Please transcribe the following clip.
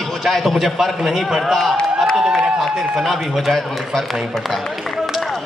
हो जाए तो मुझे फर्क नहीं पड़ता, अब तो मेरे खातिर फना भी हो जाए तो मुझे फर्क नहीं पड़ता।